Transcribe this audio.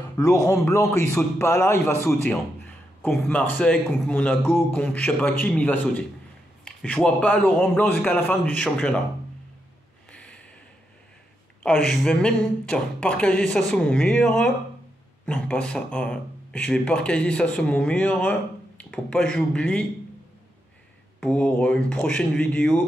Laurent Blanc, quand il saute pas là, il va sauter. Hein. Contre Marseille, contre Monaco, contre je sais pas qui, mais il va sauter. Je vois pas Laurent Blanc jusqu'à la fin du championnat. Ah, je vais même, tiens, partager ça sur mon mur. Non, pas ça. Ah, je vais partager ça sur mon mur pour pas j'oublie pour une prochaine vidéo.